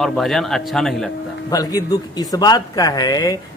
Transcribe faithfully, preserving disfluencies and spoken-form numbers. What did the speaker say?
और भजन अच्छा नहीं लगता, बल्कि दुख इस बात का है।